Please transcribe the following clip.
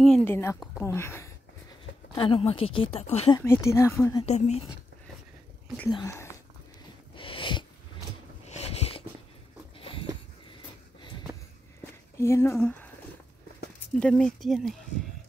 Tingin din ako kung anong makikita ko. May tinapon na damit. Wait lang. Yan o. Damit yan eh.